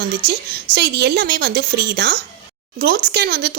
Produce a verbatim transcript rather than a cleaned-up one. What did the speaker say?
வந்துச்சு. ஸோ இது எல்லாமே வந்து ஃப்ரீ தான். க்ரோத் ஸ்கேன் வந்து.